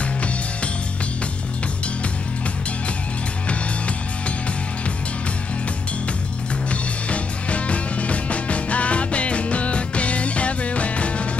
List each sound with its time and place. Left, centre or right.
6.7 s music: left